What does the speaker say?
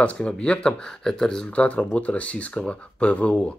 Объектам – это результат работы российского ПВО.